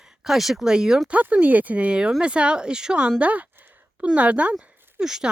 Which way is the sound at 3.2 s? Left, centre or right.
Right.